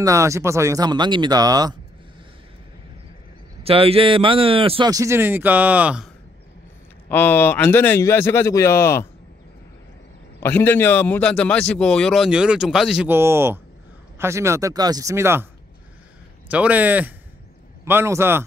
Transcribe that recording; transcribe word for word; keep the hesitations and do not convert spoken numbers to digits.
나 싶어서 영상 한번 남깁니다. 자, 이제 마늘 수확 시즌이니까 어, 안전에 유의하셔가지고요. 어, 힘들면 물도 한잔 마시고 요런 여유를 좀 가지시고 하시면 어떨까 싶습니다. 자, 올해 마늘 농사.